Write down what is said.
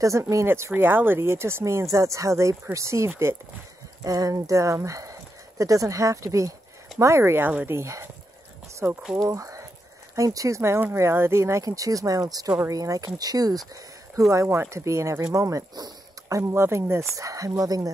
Doesn't mean it's reality. It just means that's how they perceived it. And that doesn't have to be my reality. So cool. I can choose my own reality, and I can choose my own story, and I can choose who I want to be in every moment. I'm loving this. I'm loving this.